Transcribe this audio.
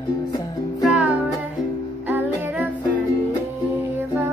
Sunflower, a little funny.